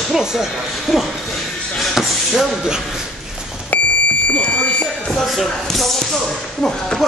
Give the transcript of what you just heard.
Come on, sir. Come on. There we go. Come on, 30 seconds, sir. It's almost over. Come on.